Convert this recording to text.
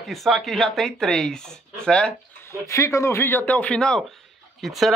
Que só aqui já tem três, certo? Fica no vídeo até o final, que será.